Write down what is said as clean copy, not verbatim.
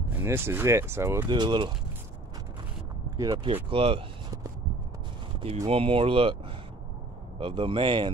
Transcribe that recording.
And this is it. So we'll do a little, get up here close, give you one more look of the man,